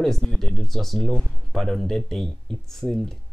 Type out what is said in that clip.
Always knew that it was slow, but on that day it seemed.